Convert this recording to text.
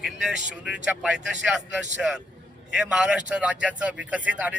किल्ले शिवनेरीच्या पायथ्याशी असलेलं शहर हे महाराष्ट्र राज्याचं विकसित आणि